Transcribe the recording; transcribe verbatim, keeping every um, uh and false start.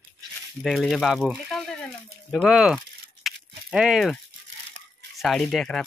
देख लीजिए बाबू, निकाल दे देना। देखो ए साड़ी देख रहा।